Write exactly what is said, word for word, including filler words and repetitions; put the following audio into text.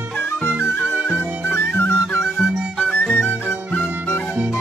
(no speech)